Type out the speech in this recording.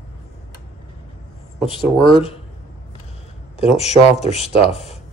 What's the word? They don't show off their stuff.